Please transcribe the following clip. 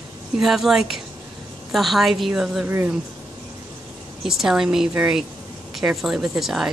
You have like the high view of the room. He's telling me very carefully with his eyes.